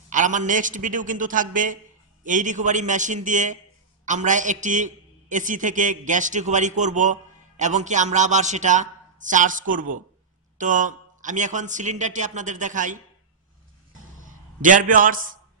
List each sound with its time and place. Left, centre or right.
0.1 s a man's voice: right
14.2 s a man's voice: right